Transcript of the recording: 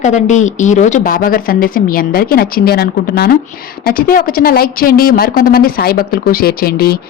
కదండి, ఈ రోజు బాబాగారి సందేశం మీ అందరికీ నచ్చింది అని అనుకుంటున్నాను. నచ్చితే ఒక చిన్న లైక్ చేయండి, మరికొంతమంది సాయి భక్తులకు షేర్ చేయండి.